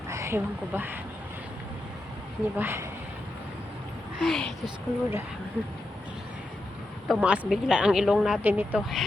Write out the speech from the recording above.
Ewan ko ba. Di ba? Ay, Diyos ko Lord. Tumaas bigla ang ilong natin ito.